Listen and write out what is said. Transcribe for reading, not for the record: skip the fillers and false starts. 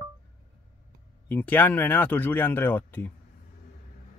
In che anno è nato Giulio Andreotti?